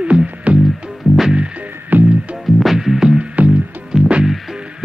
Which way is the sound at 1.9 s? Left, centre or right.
Right.